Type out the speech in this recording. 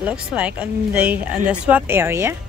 Looks like on the swap area.